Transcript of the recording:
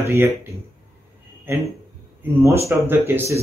Reacting. And in most of the cases,